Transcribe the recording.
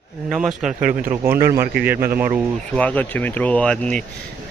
નમસ્કાર ખેડૂત મિત્રો, ગોંડલ માર્કેટ યાર્ડમાં તમારું સ્વાગત છે. મિત્રો, આજની